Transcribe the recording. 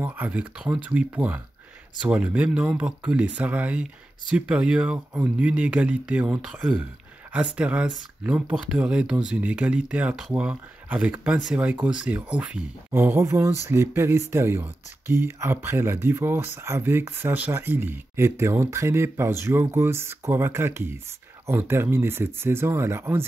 Avec 38 points, soit le même nombre que les Sarai, supérieurs en une égalité entre eux. Asteras l'emporterait dans une égalité à 3 avec Panserraikos et Ofi. En revanche, les Peristeriotes, qui, après la divorce avec Sacha Ilic, étaient entraînés par Giorgos Korakakis, ont terminé cette saison à la 11e.